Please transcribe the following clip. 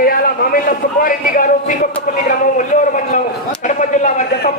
మామిళ్ళ సుబ్బారెడ్డి గారు, శ్రీకొత్తపల్లి గ్రామం, వల్లూరు మండలం, కడప జిల్లా వారి జత.